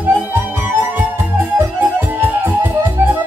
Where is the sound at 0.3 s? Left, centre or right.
Right.